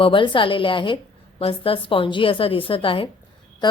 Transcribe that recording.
Bubbles आलेले आहेत, मस्त स्पॉन्जी असं दिसत आहे. तर.